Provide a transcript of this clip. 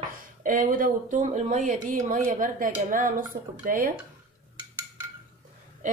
ودوبتهم. المية دي مية باردة يا جماعة، نص كوباية.